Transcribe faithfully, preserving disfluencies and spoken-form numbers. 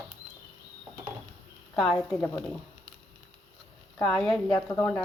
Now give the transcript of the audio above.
കായത്തിന്റെ പൊടി. കായ ഇല്ലാത്തത് കൊണ്ടാണ്.